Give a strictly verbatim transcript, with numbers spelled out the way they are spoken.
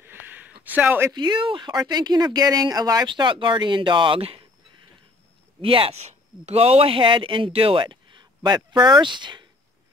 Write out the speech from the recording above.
So if you are thinking of getting a livestock guardian dog, yes, go ahead and do it. But first,